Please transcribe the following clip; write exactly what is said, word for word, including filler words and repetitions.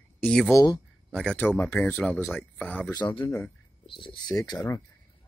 Evil. Like I told my parents when I was like five or something, or was it six? I don't know.